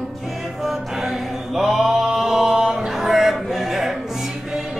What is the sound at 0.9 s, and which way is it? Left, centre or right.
Chant, centre.